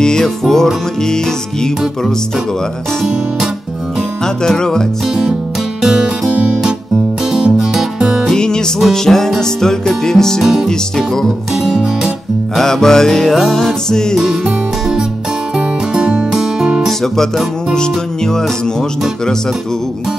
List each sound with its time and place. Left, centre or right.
0.0 s music: centre
4.4 s music: centre
5.8 s music: centre
8.4 s music: centre
10.4 s music: centre
10.7 s music: centre
11.5 s music: centre
12.5 s music: centre
14.2 s music: centre
17.7 s music: centre